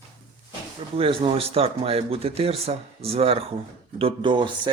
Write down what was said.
Приблизно ось так має бути тирса зверху до.